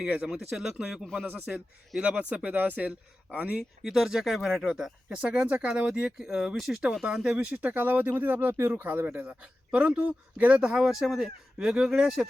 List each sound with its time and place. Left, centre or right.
0.0 s speech: right
0.3 s speech: centre
3.8 s speech: centre
7.3 s speech: right; by 12.3 s centre